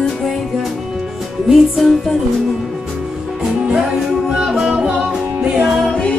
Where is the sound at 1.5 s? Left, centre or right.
Centre.